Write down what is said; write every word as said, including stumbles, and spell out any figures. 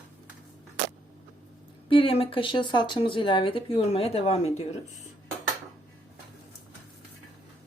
Bir yemek kaşığı salçamızı ilave edip yoğurmaya devam ediyoruz.